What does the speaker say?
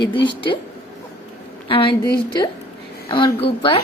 দুষ্টু, আমার দুষ্টু, আমার গোপাল।